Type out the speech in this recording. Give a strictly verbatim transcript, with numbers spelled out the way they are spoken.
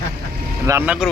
রান্না করে।